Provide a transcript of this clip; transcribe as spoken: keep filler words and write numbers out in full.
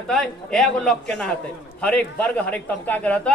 एगो लोग के ना हेतै, हरेक वर्ग हरेक तबका के रहतै।